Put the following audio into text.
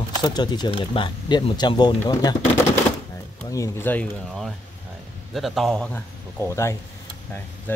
Xuất cho thị trường Nhật Bản, điện 100V các bác nhá. Đấy, các bác nhìn cái dây của nó này. Đấy, rất là to các bác, cổ tay. Đấy, dây.